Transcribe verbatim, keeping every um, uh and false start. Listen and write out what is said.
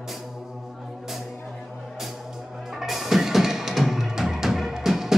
(no speech)